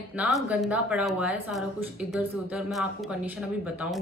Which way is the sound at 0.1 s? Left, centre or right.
Centre.